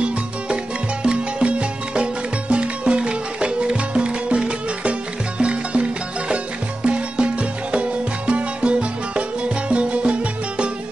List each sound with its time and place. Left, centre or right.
1.0 s music: right
5.4 s music: right